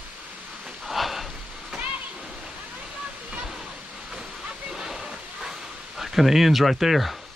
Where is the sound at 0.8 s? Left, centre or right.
Centre.